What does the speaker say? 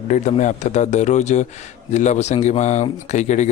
Update તમને આપતા હતા. દરરોજ જિલ્લા પસંદગીમાં કઈ કેટેગરી.